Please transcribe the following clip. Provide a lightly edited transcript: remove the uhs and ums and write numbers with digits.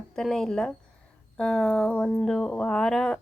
ಆಗ್ತಾನೇ ಇಲ್ಲ. ಒಂದು ವಾರ.